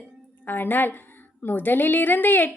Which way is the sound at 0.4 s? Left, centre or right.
Left.